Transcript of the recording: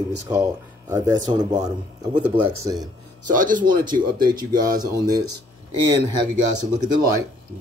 It's called. That's on the bottom with the black sand. So I just wanted to update you guys on this and have you guys to look at the light.